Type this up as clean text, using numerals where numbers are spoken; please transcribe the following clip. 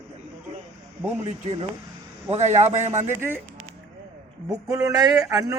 భూములు ఇచ్చిండ్రు. ఒక 50 మందికి బుక్కులు ఉన్నాయి, అన్నీ.